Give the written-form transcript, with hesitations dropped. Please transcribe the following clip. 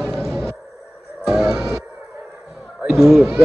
I do.